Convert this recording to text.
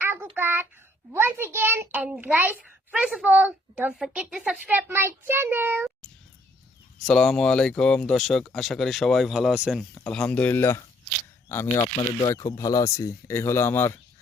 Agukat once again. And guys, first of all, don't forget to subscribe my channel. সালামু আলাইকুম দর্শক, আশা করি সবাই ভালো আছেন। আলহামদুলিল্লাহ, আমিও আপনাদের দোয়ায় খুব ভালো আছি। এই হলো আমার